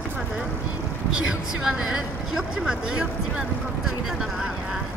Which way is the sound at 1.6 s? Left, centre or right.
Centre.